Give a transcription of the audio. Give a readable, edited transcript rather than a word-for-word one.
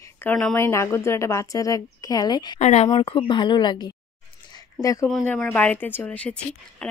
কারণ আমার এই নাগরদোলাটা বাচ্চারা খেলে আর আমার খুব ভালো লাগে। দেখো বন্ধুরা, আমরা বাড়িতে চলে এসেছি। আর